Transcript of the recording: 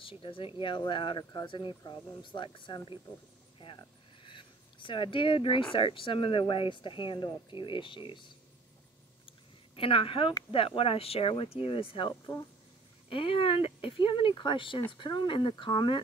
She doesn't yell out or cause any problems like some people have. So I did research some of the ways to handle a few issues. And I hope that what I share with you is helpful. And if you have any questions, put them in the comment.